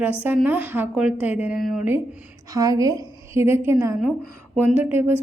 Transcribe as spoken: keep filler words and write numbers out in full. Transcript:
ರಸನ ಹಾಕ್ಕೊಳ್ತಾ ಇದ್ದೇನೆ ನೋಡಿ. ಹಾಗೆ ಇದಕ್ಕೆ ನಾನು ಒಂದು ಟೇಬಲ್.